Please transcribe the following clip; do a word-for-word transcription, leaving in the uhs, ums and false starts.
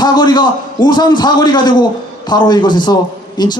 사거리가 오산 사거리가 되고 바로 이곳에서 인천.